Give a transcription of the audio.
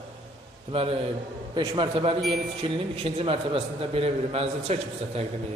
Deməli, 5 mərtəbəli yeni tikilinin ikinci mərtəbəsində belə bir mənzil çəkib sizə təqdim edirəm.